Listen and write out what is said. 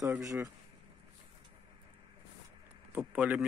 Также попали мне.